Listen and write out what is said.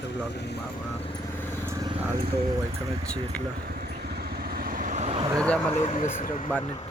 બ્લોગિંગમાં. હમણાં હાલ તો એકણ જ છીએ, એટલે રજા મળે એ દિવસે ચોક બહારની.